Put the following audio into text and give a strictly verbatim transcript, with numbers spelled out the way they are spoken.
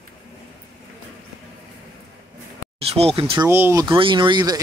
Just walking through all the greenery that